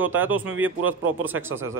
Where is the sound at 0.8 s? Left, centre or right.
Right.